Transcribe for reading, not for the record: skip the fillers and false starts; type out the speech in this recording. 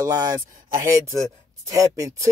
Lines. I had to tap into